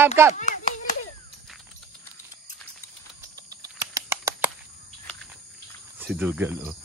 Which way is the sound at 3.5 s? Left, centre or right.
Centre.